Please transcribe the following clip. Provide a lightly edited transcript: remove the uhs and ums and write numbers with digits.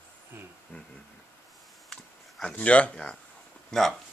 Understand. Yeah? Yeah. Nou.